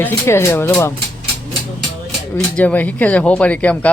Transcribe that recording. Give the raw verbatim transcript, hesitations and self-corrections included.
શીખે છે હવે જવાબ. વિજયભાઈ શીખે છે હોપારી કેમ.